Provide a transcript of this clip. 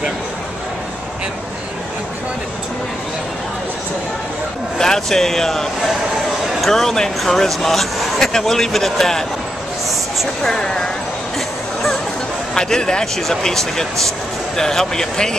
And I'm kind of toying with that one because it's all. That's a girl named Charisma. We'll leave it at that. Stripper. I did it actually as a piece to help me get painting.